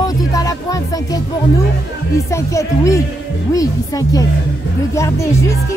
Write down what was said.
Tout à la pointe s'inquiète pour nous. Il s'inquiète, oui, il s'inquiète de garder juste.